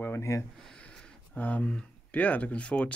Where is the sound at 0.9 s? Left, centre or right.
Centre.